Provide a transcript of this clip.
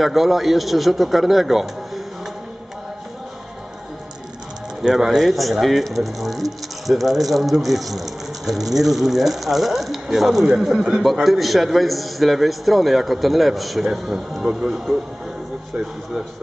Gola i jeszcze rzutu karnego. Nie ma nic i... Że zależy on drugiej strony. Nie rozumiem, ale Nie no, bo ty wszedłeś z lewej strony jako ten lepszy. Bo zawsze jest lepszy.